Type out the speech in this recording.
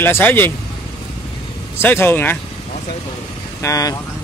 Là sới gì? Sới thường hả? Sới thường. À.